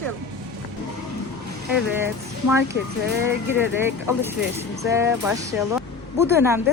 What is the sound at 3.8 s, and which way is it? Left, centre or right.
Speech, centre.